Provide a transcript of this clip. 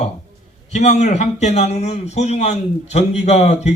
희망을 함께 나누는 소중한 전기가.